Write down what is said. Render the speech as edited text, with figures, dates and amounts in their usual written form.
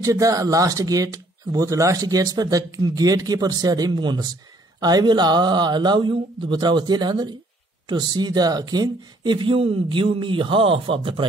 The last gate, ووت last Gates پٮ۪ٹھ۔ The gatekeeper said, أمۍ ووٚنُس، I will allow you, بہٕ ترٛاوَتھ تیٚلہِ اَندر، to see the king if you give me half of the price.